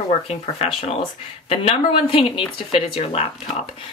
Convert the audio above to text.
Working professionals, the number one thing it needs to fit is your laptop.